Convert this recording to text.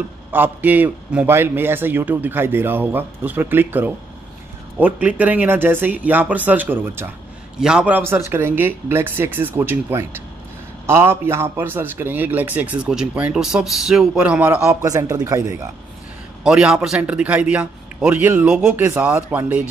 आपके मोबाइल में ऐसा यूट्यूब दिखाई दे रहा होगा, उस पर क्लिक करो और क्लिक करेंगे ना जैसे ही यहाँ पर सर्च करो बच्चा, यहाँ पर आप सर्च करेंगे Galaxy axis coaching point. आप यहाँ पर सर्च करेंगे Galaxy axis coaching point और सबसे ऊपर हमारा आपका सेंटर दिखाई देगा। और यहाँ पर सेंटर दिखाई दिया और ये लोगों के साथ पांडे।